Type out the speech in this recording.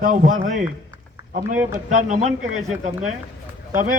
ઊભા થઈ અમે બધા નમન કરીએ છીએ તમને. તમે.